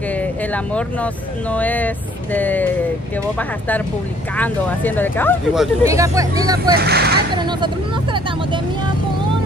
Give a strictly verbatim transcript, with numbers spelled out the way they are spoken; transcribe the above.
Que el amor no, no es de que vos vas a estar publicando, haciendo de que... Ay, Igual yo. Diga pues, diga pues, ay, pero nosotros no nos tratamos de mi amor.